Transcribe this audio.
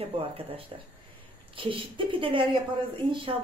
Bu arkadaşlar. Çeşitli pideler yaparız inşallah.